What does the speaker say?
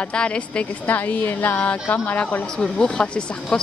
Avatar este que está ahí en la cámara con las burbujas y esas cosas.